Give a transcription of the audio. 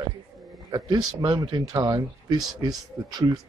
At this moment in time, this is the truth.